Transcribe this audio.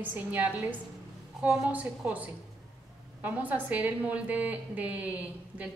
Enseñarles cómo se cose. Vamos a hacer el molde del